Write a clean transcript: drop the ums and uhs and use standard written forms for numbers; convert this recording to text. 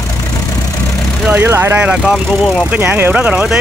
Rồi với lại đây là con của một cái nhãn hiệu rất là nổi tiếng.